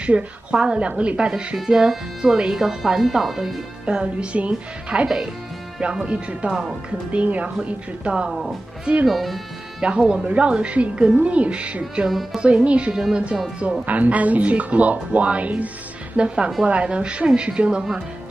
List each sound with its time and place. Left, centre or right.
0.0 s speech: right; by 3.5 s centre
3.8 s speech: right
5.0 s speech: centre
6.0 s speech: right
8.3 s speech: centre
9.8 s speech: centre
12.1 s speech: centre
12.4 s speech: right
12.9 s speech: centre
13.6 s speech: right
16.2 s speech: centre